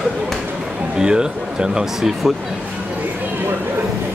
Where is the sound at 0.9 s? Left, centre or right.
Centre.